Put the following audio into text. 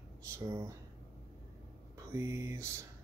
So please.